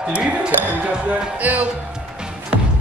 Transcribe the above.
Did you even check these yesterday? Ew.